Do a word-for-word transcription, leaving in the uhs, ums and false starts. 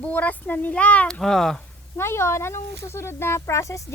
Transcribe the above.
Buras na nila. Ah. Ngayon, anong susunod na process?